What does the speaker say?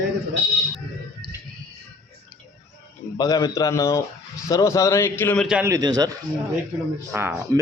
बघा मित्रांनो, सर्वसाधारण 1 किलो मिरची आणली होती ना सर? 1 किलो. हां.